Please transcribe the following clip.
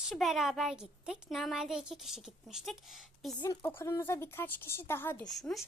Kişi beraber gittik. Normalde iki kişi gitmiştik. Bizim okulumuza birkaç kişi daha düşmüş.